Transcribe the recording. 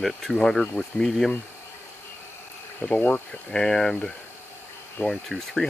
At 200 with medium, it'll work, and going to 300.